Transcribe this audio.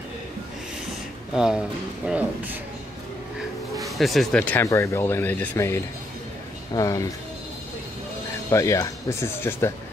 What else? This is the temporary building they just made. But yeah, this is just the